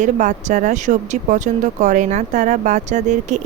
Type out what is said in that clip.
বাচ্চারা সবজি পছন্দ করে না, তারা বাচ্চাদেরকে।